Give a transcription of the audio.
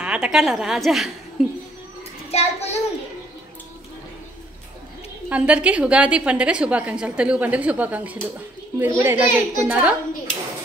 ఆటకాల రాజా. అందరికీ ఉగాది పండుగ శుభాకాంక్షలు, తెలుగు పండుగ శుభాకాంక్షలు. మీరు కూడా ఎలా జరుపుకున్నారో.